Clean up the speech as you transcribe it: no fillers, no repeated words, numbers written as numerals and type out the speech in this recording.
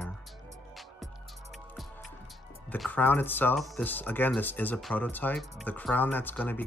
The crown itself, this again, this is a prototype. The crown that's going to be